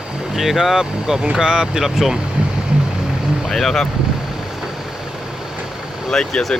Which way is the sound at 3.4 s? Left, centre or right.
Centre.